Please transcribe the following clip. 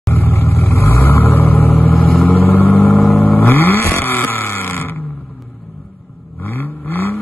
(no speech)